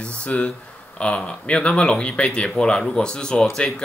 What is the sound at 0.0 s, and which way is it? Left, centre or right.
Speech, left.